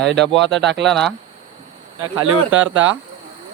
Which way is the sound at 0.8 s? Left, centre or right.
Centre.